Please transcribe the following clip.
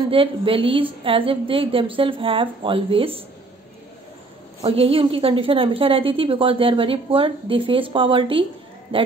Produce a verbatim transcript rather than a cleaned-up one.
Their bellies as if they themselves have always. और यही उनकी कंडीशन हमेशा रहती थी, because they are very poor, they face poverty. That.